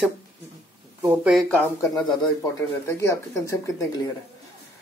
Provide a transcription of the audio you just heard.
वो पे काम करना ज़्यादा इंपॉर्टेंट रहता है कि आपके कंसेप्ट कितने क्लियर है।